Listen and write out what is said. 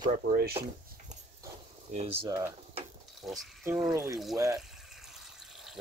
Preparation is we'll thoroughly wet.